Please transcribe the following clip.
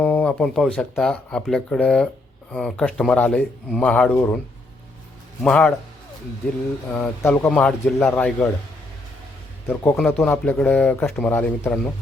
आपण पाहू शकता, आपल्याकडं कस्टमर आले महाडवरून, महाड तालुका महाड, जिल्हा रायगड. तर कोकणातून आपल्याकडं कस्टमर आले मित्रांनो.